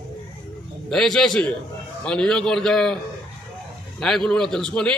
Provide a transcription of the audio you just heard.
దయచేసి మా నియోజకవర్గ నాయకులు కూడా తెలుసుకొని.